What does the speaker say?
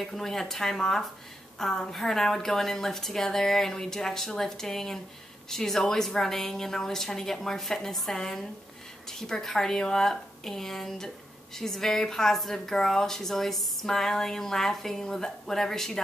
When we had time off, her and I would go in and lift together, and we'd do extra lifting, and she's always running and always trying to get more fitness in to keep her cardio up. And she's a very positive girl. She's always smiling and laughing with whatever she does.